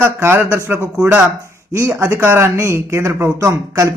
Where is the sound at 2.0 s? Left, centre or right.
Right.